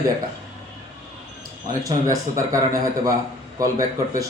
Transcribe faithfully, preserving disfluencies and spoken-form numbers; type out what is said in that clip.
Better. অনেক সময় ব্যস্ততার কারণে হয়তো বা কল ব্যাক করতে।